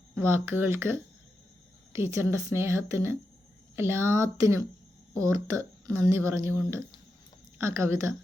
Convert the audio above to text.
വാക്കുകൾക്ക്, ടീച്ചറിന്റെ സ്നേഹത്തിന്, എല്ലാത്തിനും ഓർത്ത് നന്ദി പറഞ്ഞുകൊണ്ട് ആ കവിത.